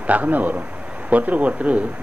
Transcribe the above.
தகமை வரும். ஒருத்தருக்கு ஒருத்தர்.